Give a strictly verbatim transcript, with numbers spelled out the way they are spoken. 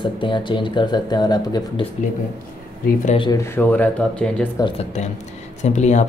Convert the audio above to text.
सकते हैं या चेंज कर सकते हैं और आपके डिस्प्ले पे refresh rate show हो रहा है तो आप चेंजेस कर सकते हैं। सिंपली यहाँ।